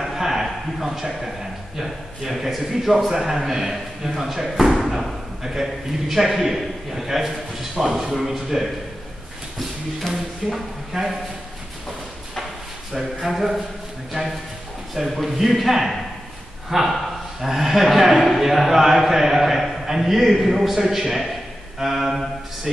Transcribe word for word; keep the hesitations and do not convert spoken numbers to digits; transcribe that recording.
Pad, you can't check that hand. Yeah, yeah. Okay, so if he drops that hand there, you can't check that. No. Okay, but you can check here, Yeah. okay, which is fine, which is what I want you to do. You just come here, okay? So hands up, okay. So, but you can. Huh. Okay. Yeah. Right, okay, okay. And you can also check um, to see.